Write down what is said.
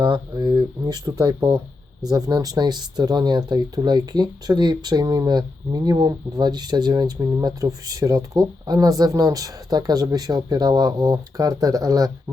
Niż tutaj po zewnętrznej stronie tej tulejki, czyli przyjmijmy minimum 29 mm w środku, a na zewnątrz taka, żeby się opierała o karter, ale